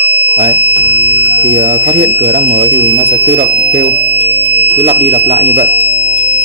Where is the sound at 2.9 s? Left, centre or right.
Right.